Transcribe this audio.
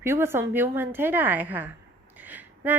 ผิวผสมผิวมันใช้ได้ค่ะ หน้า